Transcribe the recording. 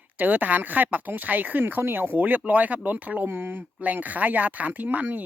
เจอทหารค่ายปักธงชัยขึ้นเขาเนี่ยโอ้โหเรียบร้อยครับโดนถล่มแหล่งค้ายาฐานที่มั่นนี่